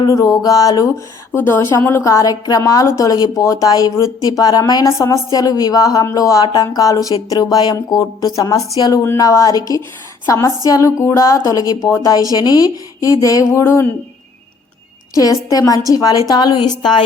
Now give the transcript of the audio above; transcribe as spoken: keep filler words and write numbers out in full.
రోగాలు, దోషములు, కార్యక్రమాలు తొలగిపోతాయి. వృత్తిపరమైన సమస్యలు, వివాహంలో ఆటంకాలు, శత్రుభయం, కోర్టు సమస్యలు ఉన్నవారికి సమస్యలు కూడా తొలగిపోతాయి. శని ఈ దేవుడు చేస్తే మంచి ఫలితాలు ఇస్తాయి.